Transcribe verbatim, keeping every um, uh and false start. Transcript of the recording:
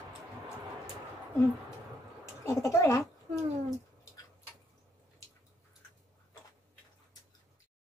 음. 네, 그때 토요일 날. 음.